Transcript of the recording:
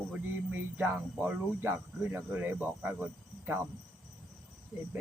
พอดีมีทางพอรู้จักขึ้นแล้วก็เลยบอกให้คนทำ